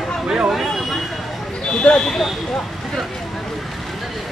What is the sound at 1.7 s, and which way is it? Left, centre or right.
Speech, left.